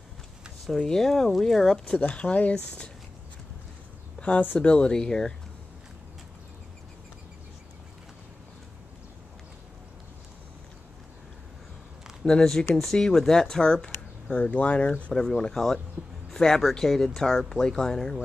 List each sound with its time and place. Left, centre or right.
0.7 s speech: centre
2.0 s speech: left
4.2 s speech: left
12.3 s speech: centre
14.3 s speech: left
15.1 s speech: centre